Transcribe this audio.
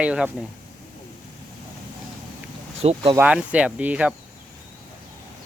อยู่ครับนี่ สุกกับหวานแซ่บดีครับ